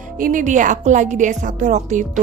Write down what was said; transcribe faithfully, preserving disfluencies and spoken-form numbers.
Ini dia, aku lagi di S Hardware waktu itu.